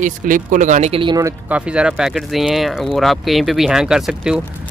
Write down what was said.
इस क्लिप को लगाने के लिए उन्होंने काफ़ी ज़्यादा पैकेट्स दिए हैं और आप कहीं पे भी हैंग कर सकते हो।